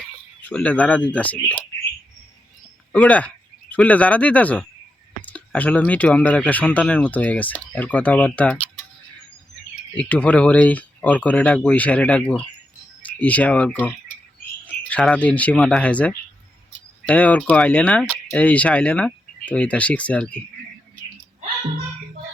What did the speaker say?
শরীরে দাঁড়া দিতেছে বেটা, ও বেটা শরীরে দাঁড়া দিতেছ। আসলে মিঠু আমরা একটা সন্তানের মতো হয়ে গেছে। এর কথাবার্তা একটু পরে পরেই অর্করে ডাকবো, ঈশারে ডাকবো, ঈশা অর্ক সারাদিন সীমাটা হয়ে যায়, এই অর্ক আইলে না, এই ঈশা আইলে না, তো এটা শিখছে আর কি।